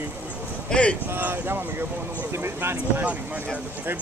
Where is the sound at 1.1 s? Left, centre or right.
Right.